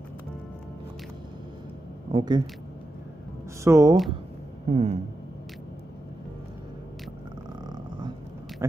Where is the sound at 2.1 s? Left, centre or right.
Centre.